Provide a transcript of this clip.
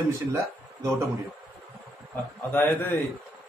மிஷின்ல இதை ஒட்ட முடியும். അതായത്.